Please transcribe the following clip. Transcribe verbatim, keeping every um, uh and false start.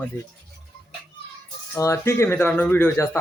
मध्ये. ठीक आहे मित्रांनो, व्हिडिओ जास्त.